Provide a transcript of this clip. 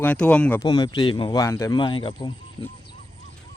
ให้ท่วมกับผม FC เมื่อวานแต่ไม่กับผม